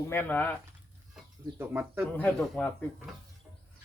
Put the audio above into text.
แน่นนะ ที่ตกมาตึ๊บ ตกมาตึ๊บ